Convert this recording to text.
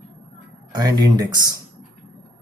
and index.